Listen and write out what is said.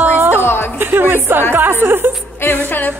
Dog with sunglasses. And it was kind of.